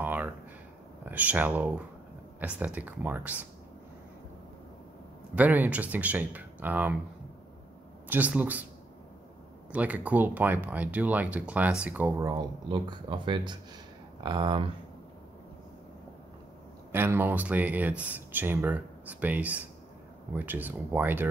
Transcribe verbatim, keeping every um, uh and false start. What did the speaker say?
Are uh, shallow aesthetic marks. Very interesting shape. Um, just looks like a cool pipe. I do like the classic overall look of it. Um, and mostly its chamber space, which is wider.